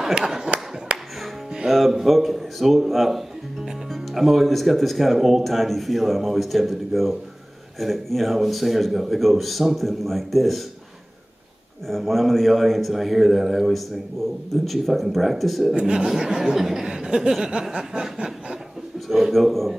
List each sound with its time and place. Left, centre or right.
0.0 s a sound: centre
0.9 s music: right
1.7 s speech: centre
11.9 s speech: centre
15.8 s a man's voice: centre